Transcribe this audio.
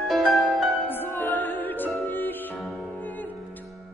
Sollt ich